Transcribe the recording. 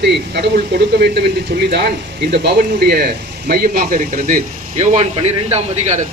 கடவுள் கொடுக்க வேண்டும் என்று சொல்லிதான் இந்த பவனுடைய மையமாக இருக்கிறது. யோவான் 12ஆம் அதிகாரத்தில்.